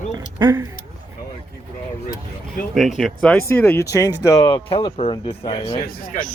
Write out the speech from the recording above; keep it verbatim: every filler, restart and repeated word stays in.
I want to keep it all original. Thank you. So I see that you changed the caliper on this side, right? Yes, it's got.